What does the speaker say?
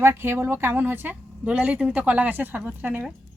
এবার খেয়ে বলবো কেমন হয়েছে। দুলালি, তুমি তো কলা গাছের শরবতটা নেবে।